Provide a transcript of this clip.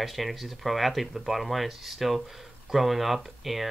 Standard because he's a pro athlete, but the bottom line is he's still growing up, and